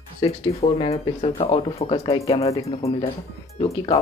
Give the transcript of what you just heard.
64 megapixel का auto focus का एक कैमरा देखने को मिल जाता है, जो कि